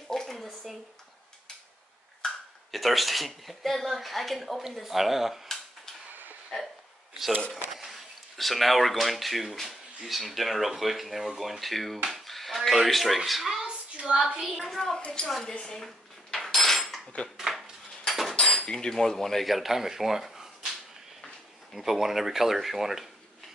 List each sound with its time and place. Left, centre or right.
0.1 s a sound: centre
2.7 s speech: centre
6.5 s hiccup: left
7.8 s speech: centre
13.7 s a sound: right
14.2 s speech: centre
14.6 s speech: centre
15.0 s a woman's voice: left
15.2 s speech: centre
15.6 s a sound: centre
16.3 s dishes: centre
18.3 s drawer open or close: left
18.9 s speech: centre
21.7 s speech: centre